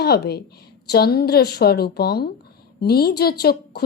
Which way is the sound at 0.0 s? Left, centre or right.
Left.